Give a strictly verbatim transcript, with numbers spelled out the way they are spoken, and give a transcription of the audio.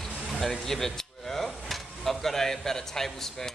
And give it a twirl. I've got a, about a tablespoon.